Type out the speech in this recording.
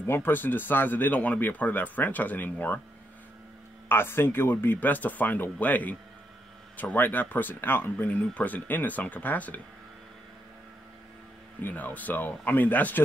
One person decides that they don't want to be a part of that franchise anymore, I think it would be best to find a way to write that person out and bring a new person in some capacity. You know, so, I mean, that's